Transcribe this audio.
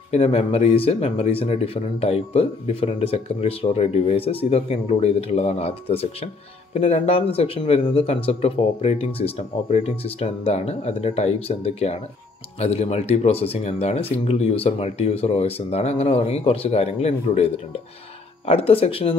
പിന്നെ മെമ്മറീസിന്റെ different type, different secondary storage devices, ഇതൊക്കെ include ചെയ്തിട്ടുള്ളതാണ് ആദ്യത്തെ സെക്ഷൻ. പിന്നെ രണ്ടാമത്തെ സെക്ഷൻ വരുന്നത് concept of operating system. Operating system എന്താണ്, അതിന്റെ ടൈപ്സ് എന്തൊക്കെയാണ്, അതിൽ മൾട്ടി പ്രോസസ്സിംഗ് എന്താണ്, single user multi user OS എന്താണ്, അങ്ങനെ തുടങ്ങി കുറച്ച് കാര്യങ്ങൾ ഇൻക്ലൂഡ് ചെയ്തിട്ടുണ്ട്. അടുത്ത സെക്ഷൻ എന്ന്